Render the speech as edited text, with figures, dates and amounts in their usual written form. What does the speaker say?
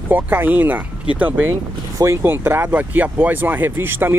Cocaína, que também foi encontrado aqui após uma revista.